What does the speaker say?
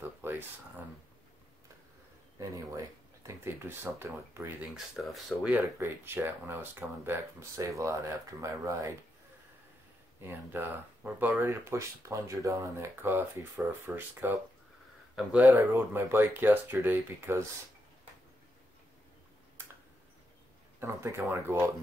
The place. Anyway, I think they do something with breathing stuff. So we had a great chat when I was coming back from Save-A-Lot after my ride. And we're about ready to push the plunger down on that coffee for our first cup. I'm glad I rode my bike yesterday because I don't think I want to go out and